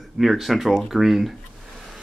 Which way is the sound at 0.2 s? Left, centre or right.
Centre.